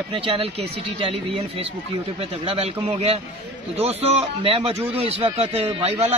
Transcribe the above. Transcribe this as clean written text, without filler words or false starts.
अपने channel KCT television Facebook YouTube पे तगड़ा welcome हो गया। तो दोस्तों, मैं मौजूद हूँ इस वक्त भाईवाला।